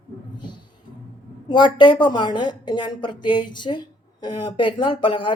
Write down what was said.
വട്ടയപ്പമാണ് ഞാൻ പ്രത്യേകിച്ച് പെരുന്നാൾ പലഹാരം.